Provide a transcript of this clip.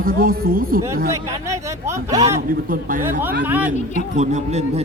ซัลโวสูงสุดนะครับ ตั้งแต่รอบนี้เป็นต้นไปนะครับในผู้เล่นทุกคนครับเล่นให้